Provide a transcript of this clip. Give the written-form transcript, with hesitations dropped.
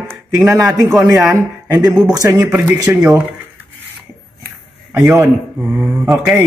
Tingnan natin kung ano yan. And then bubuksan nyo yung prediction nyo. Ayun. Okay.